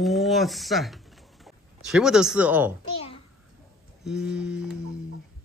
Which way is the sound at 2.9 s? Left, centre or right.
Centre.